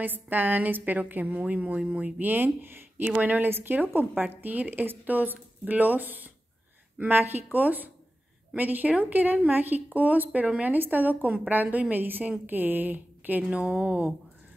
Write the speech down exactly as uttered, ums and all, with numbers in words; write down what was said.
Están? Espero que muy, muy, muy bien. Y bueno, les quiero compartir estos gloss mágicos. Me dijeron que eran mágicos, pero me han estado comprando y me dicen que, que no,